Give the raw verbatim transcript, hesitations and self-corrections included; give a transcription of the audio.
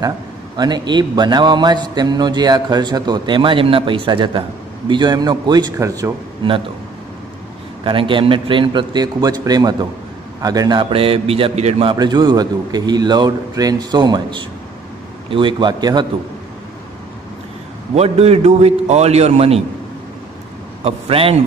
અને એ બનાવવામાં જ તેમનો જે આ ખર્ચ હતો તેમાં જ એમના પૈસા જતા, બીજો એમનો કોઈ જ ખર્ચો નહોતો, કારણ કે એમને ટ્રેન પ્રત્યે ખૂબ જ પ્રેમ હતો. આગળના આપણે બીજા પીરિયડમાં આપણે જોયું હતું કે "He loved train so much", એવું એક વાક્ય હતું. "What do you do with all your money?" A friend.